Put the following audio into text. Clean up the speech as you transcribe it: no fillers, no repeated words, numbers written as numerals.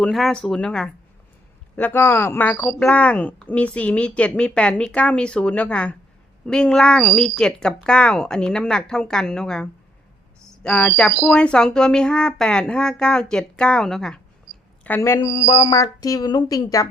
050เนาะค่ะ แล้วก็มาครบล่างมี4มี7มี8มี9มี0เนาะค่ะ วิ่งล่างมี7กับ9อันนี้น้ำหนักเท่ากันเนาะค่ะ จับคู่ให้2ตัวมี58 59 79เนาะค่ะ คันแม่นบ่มักที่ลุงติ่งจับ